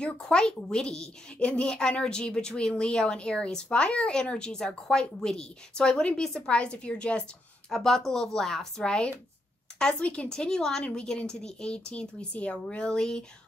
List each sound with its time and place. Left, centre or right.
0.0 s speech: centre